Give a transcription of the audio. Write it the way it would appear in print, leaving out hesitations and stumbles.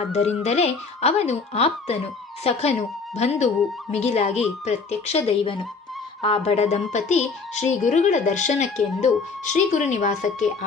ಆದ್ದರಿಂದಲೇ ಅವನು ಆಪ್ತನು, ಸಖನು, ಬಂಧುವು, ಮಿಗಿಲಾಗಿ ಪ್ರತ್ಯಕ್ಷ ದೈವನು. ಆ ಬಡ ದಂಪತಿ ಶ್ರೀ ಗುರುಗಳ ದರ್ಶನಕ್ಕೆಂದು ಶ್ರೀ ಗುರುನಿವಾಸಕ್ಕೆ.